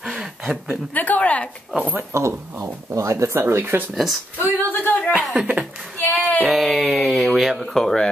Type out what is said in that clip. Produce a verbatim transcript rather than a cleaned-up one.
And then, The coat rack. Oh, what? Oh, oh, well, that's not really Christmas. But we built a coat rack. Yay! Yay, we have a coat rack.